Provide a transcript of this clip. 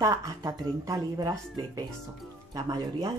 Hasta 30 libras de peso. La mayoría